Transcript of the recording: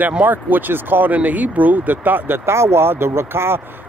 That mark, which is called in the Hebrew, the Tawa, the Rakah.